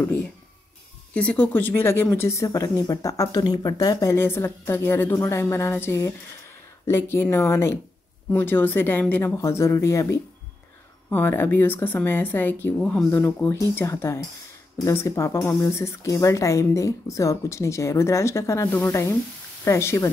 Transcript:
है। किसी को कुछ भी लगे मुझे इससे फ़र्क नहीं पड़ता, अब तो नहीं पड़ता है। पहले ऐसा लगता कि अरे दोनों टाइम बनाना चाहिए, लेकिन नहीं, मुझे उसे टाइम देना बहुत ज़रूरी है अभी। और अभी उसका समय ऐसा है कि वो हम दोनों को ही चाहता है, मतलब उसके पापा मम्मी उसे केवल टाइम दें, उसे और कुछ नहीं चाहिए। रुद्रांश का खाना दोनों टाइम फ्रेश ही बनता।